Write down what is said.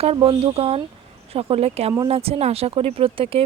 নমস্কার বন্ধুগণ, সকলে কেমন আছেন? আশা করি প্রত্যেকে।